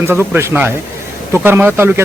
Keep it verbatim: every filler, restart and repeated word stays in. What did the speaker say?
जो प्रश्न आहे तो करमाळा तालुक्यात.